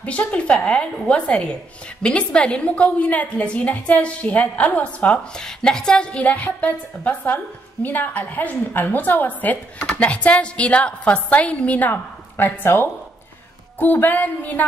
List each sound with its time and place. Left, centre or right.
0.0 s a woman's voice: centre
5.4 s a woman's voice: centre